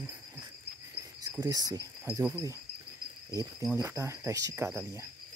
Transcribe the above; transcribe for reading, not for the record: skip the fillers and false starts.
Escurecer, mas eu vou ver. Epa, tem um ali que tá esticado ali, ó.